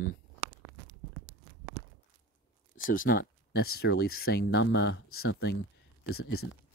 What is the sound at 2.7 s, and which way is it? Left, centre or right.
Speech, left.